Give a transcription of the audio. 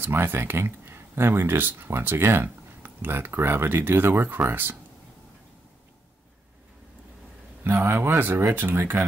That's my thinking. And then we can just, once again, let gravity do the work for us. Now, I was originally going